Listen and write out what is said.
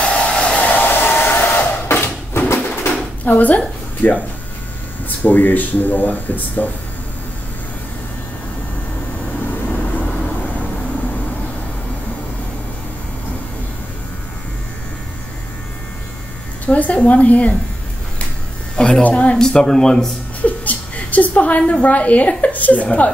Oh, was it? Yeah. Exfoliation and all that good stuff. So why is that one hair? I know. Time. Stubborn ones. Just behind the right ear. It's just